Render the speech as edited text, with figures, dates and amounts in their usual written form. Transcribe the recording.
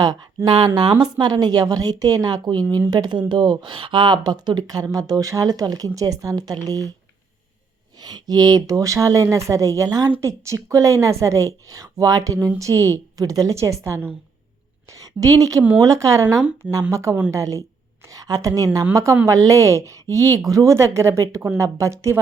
నా నామస్మరణ ఎవరైతే నాకు వినిపెడుతుందో ఆ భక్తుడి కర్మ దోషాలు తొలగించేస్తాను తల్లి. ఏ దోషాలైనా సరే, ఎలాంటి చిక్కులైనా సరే వాటి నుంచి విడుదల చేస్తాను. దీనికి మూల కారణం నమ్మకం ఉండాలి. అతని నమ్మకం వల్లే, ఈ గురువు దగ్గర పెట్టుకున్న భక్తి.